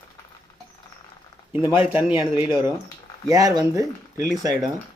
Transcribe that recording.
இந்த மாதிரி தண்ணியானது வெளியில் வரும். ஏர் வந்து ரிலீஸ் ஆகிடும்.